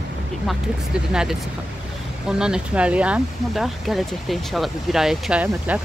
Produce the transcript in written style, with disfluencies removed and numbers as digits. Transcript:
Matrix dedi, nədirsə, ondan ötməliyəm. O da gələcəkdə inşallah bir aya, 2 aya mütləq.